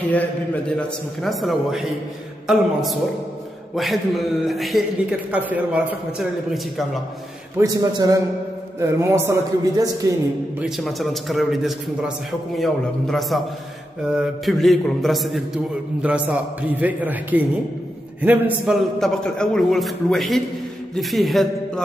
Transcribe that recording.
أحياء بمدينة مكناس هو حي المنصور، واحد من الاحياء اللي كتلقى فيها المرافق مثلا اللي بغيتي كاملة. بغيتي مثلا المواصلات للوليدات كاينين، بغيتي مثلا تقري وليداتك في مدرسه حكومية ولا مدرسه publique ولا مدرسه ديال مدرسه privée راه كاينين. هنا بالنسبة للطبق الأول هو الوحيد اللي فيه هاد.